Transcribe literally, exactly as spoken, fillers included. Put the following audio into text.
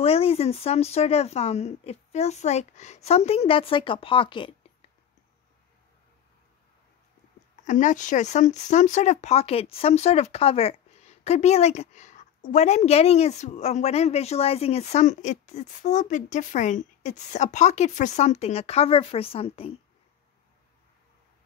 Doilies in some sort of, um, it feels like something that's like a pocket. I'm not sure. Some, some sort of pocket, some sort of cover. Could be like, what I'm getting is, um, what I'm visualizing is some, it, it's a little bit different. It's a pocket for something, a cover for something.